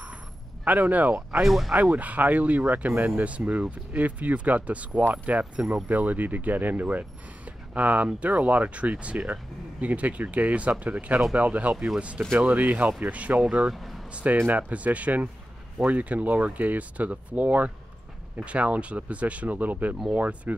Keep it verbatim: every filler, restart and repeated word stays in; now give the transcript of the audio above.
I don't know. I, w- I would highly recommend this move if you've got the squat depth and mobility to get into it. Um, there are a lot of treats here. You can take your gaze up to the kettlebell to help you with stability, help your shoulder stay in that position, or you can lower gaze to the floor and challenge the position a little bit more through